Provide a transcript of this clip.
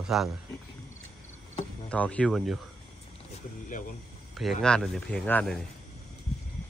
สร้าง ต่อคิวกันอยู่ เพลงงานเลยนี่เพลงงานเลยนี่